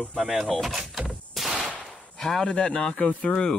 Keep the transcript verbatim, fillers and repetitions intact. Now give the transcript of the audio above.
My manhole. How did that not go through?